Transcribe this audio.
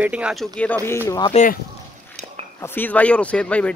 Batting आ चुकी है, तो अभी वहाँ पे हफीज़ भाई और उसैद भाई।